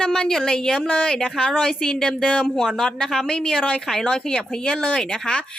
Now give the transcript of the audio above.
น้ำมันหยดไหลเยิ้มเลยนะคะ รอยซีลเดิมๆหัวน็อตนะคะ ไม่มีรอยไขรอยขยับเขยื้อนเลยนะคะ